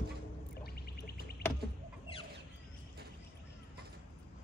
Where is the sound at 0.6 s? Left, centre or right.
Left.